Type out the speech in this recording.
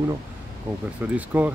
Con questo discorso.